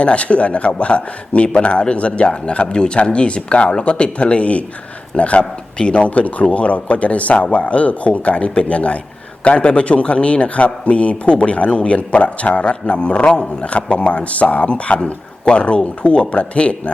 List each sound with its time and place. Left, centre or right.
0.0 s a man's voice: left